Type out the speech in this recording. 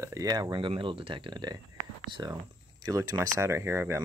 Yeah, we're gonna go metal detecting today. So if you look to my side right here, I've got